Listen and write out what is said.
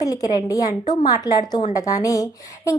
పెళ్ళికి రండి అంటూ మాట్లాడుతూ ఉండగానే.